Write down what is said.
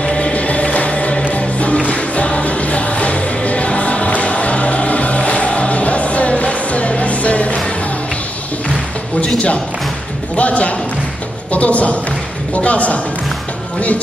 おじいちゃん、おばあちゃん、お父さん、お母さん、お兄ちゃん。